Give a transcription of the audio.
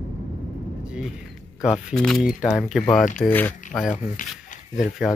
जी काफ़ी टाइम के बाद आया हूँ इधर।